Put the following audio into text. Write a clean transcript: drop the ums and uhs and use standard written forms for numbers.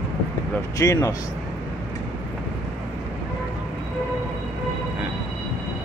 Los chinos.